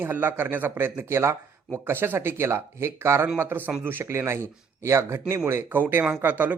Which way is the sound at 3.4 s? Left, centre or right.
Right.